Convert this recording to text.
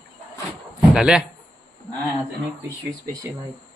झाल्या. नाही, अजून एक पिशवी स्पेशल आहे.